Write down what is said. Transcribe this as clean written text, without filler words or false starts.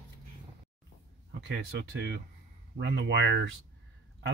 Okay, so to run the wires